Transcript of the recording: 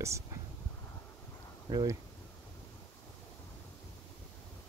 Really?